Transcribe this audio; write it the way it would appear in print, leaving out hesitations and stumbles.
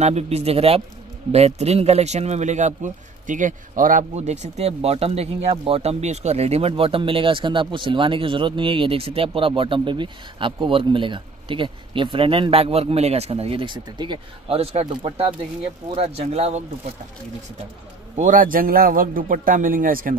भी पीस देख रहे हैं आप, बेहतरीन कलेक्शन में मिलेगा आपको, ठीक है। और आपको देख सकते हैं बॉटम देखेंगे आप, बॉटम भी इसका रेडीमेड बॉटम मिलेगा इसके अंदर, आपको सिलवाने की जरूरत नहीं है। ये देख सकते हैं आप, पूरा बॉटम पे भी आपको वर्क मिलेगा, ठीक है। ये front end back work मिलेगा इसके अंदर, ये देख सकते हैं, ठीक है। और इसका दुपट्टा आप देखेंगे पूरा जंगला वर्क दुपट्टा, ये देख सकते हैं पूरा जंगला वर्क दुपट्टा मिलेगा इसके अंदर।